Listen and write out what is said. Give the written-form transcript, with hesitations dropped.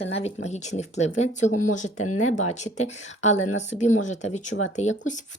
Навіть магічний вплив. Ви цього можете не бачити, але на собі можете відчувати якусь.